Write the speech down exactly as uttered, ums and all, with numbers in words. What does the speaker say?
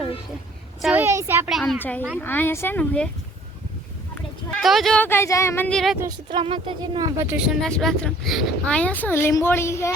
છે. ચાલો. જોઈએ છે આપણે. આમ જાય, અહીંયા છે ને હે. તો જો ગાઈસ, અહીંયા મંદિર હતું શીતળા માતાજીનું. આ બધું સંડાસ બાથરૂમ. અહીંયા શું લીંબોળી છે.